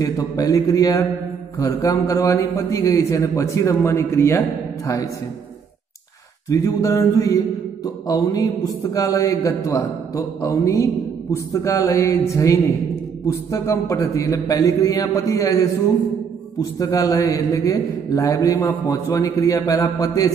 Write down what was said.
તો પહેલી ક્રિયા ઘરકામ કરવાની પતી ગઈ છે અને પછી રમવાની ક્રિયા થાય છે. ત્રીજું ઉદાહરણ જોઈએ તો અવની પુસ્તકાલયે ગત્વા, તો અવની પુસ્તકાલયે જઈને પુસ્તકમ પઠતી, એટલે પહેલી ક્રિયા પતી જાય છે. શું? પુસ્તકાલય એટલે કે લાઇબ્રેરીમાં પહોંચવાની ક્રિયા પહેલા પતે.